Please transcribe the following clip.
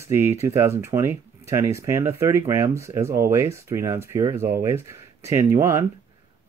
The 2020 Chinese Panda, 30 grams as always, 3 nines pure as always, 10 yuan.